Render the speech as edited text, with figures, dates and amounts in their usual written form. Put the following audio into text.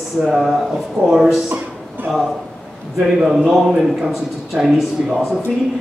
Of course, very well known when it comes to Chinese philosophy.